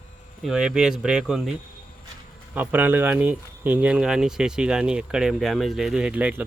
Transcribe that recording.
ఇగో ABS brake ఉంది. అప్రాన్లు కానీ, engine కానీ, చేసి కానీ ఎక్కడ ఏం డ్యామేజ్ లేదు. హెడ్ లైట్లు.